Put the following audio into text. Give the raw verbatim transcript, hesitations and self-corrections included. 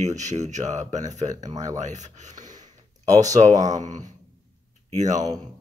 Huge, huge, uh, benefit in my life. Also, um, you know,